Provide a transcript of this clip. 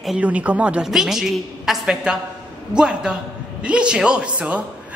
È l'unico modo, altrimenti... Vinci, aspetta, guarda, lì c'è Orso.